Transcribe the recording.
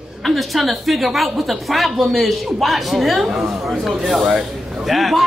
I'm just trying to figure out what the problem is. You watching him? Right.